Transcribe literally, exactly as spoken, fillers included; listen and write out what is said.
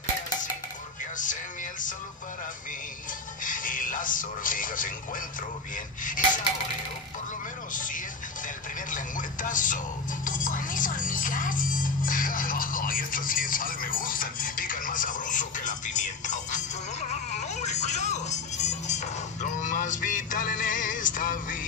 Así porque hace miel solo para mí. Y las hormigas encuentro bien y saboreo por lo menos cien del primer lengüetazo. ¿Tú comes hormigas? Ay, estas sí en sal me gustan. Pican más sabroso que la pimienta. No, no, no, no, no, cuidado. Lo más vital en esta vida.